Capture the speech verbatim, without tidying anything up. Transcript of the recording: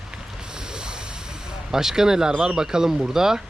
Başka neler var bakalım burada.